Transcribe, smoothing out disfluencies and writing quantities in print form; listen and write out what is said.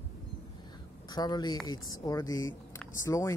Probably it's already slowing.